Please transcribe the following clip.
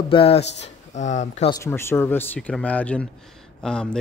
Best customer service you can imagine. They